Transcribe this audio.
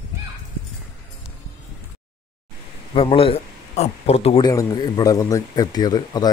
നമ്മൾ അപ്പുറത്തു കൂടിയാണ് ഇവിടെ വന്ന് എത്തിയത്. അതായത്.